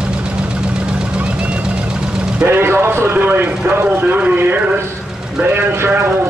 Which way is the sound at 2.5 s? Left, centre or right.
Right.